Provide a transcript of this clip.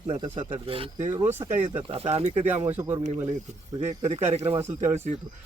ना आता 7-8 जण, ते रोज सकाळी येतात. आता आम्ही कधी अमावस्या पौर्णिमेला येतो, म्हणजे कधी कार्यक्रम असेल त्यावेळेस येतो.